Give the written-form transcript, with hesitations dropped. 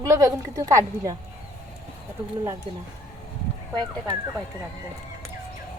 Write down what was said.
এগুলো বেগুন কিন্তু কাটবি না, এতগুলো লাগবে না, কয়েকটা কাটবো কয়েকটা রাখবো।